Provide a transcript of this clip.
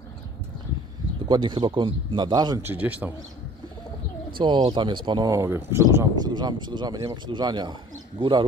Dokładnie chyba koło Nadarzyn czy gdzieś tam. Co tam jest, panowie? Przedłużamy, przedłużamy, przedłużamy, nie ma przedłużania. Góra.